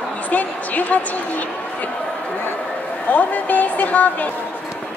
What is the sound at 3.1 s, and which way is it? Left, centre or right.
A woman's voice, left.